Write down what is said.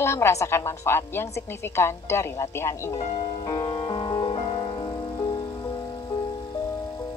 Telah merasakan manfaat yang signifikan dari latihan ini.